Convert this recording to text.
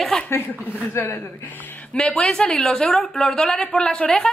Me pueden salir los euros, los dólares por las orejas.